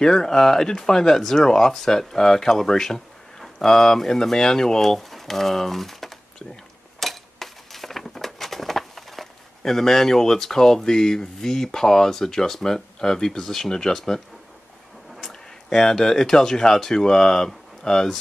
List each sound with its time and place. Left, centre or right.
0.0 s speech: centre
7.0 s a sound: centre
15.1 s speech: centre